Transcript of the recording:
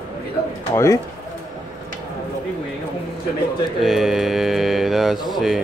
係？睇下先。